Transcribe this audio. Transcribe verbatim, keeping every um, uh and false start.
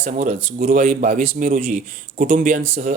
समोरच गुरुवारी बावीस मे रोजी कुटुंबियांसह.